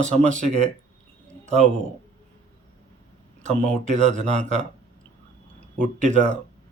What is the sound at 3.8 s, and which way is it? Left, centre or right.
Speech, right.